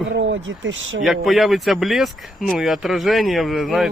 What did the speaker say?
Вроде, ти що? Як появиться блеск, ну і отражение вже, знаєте.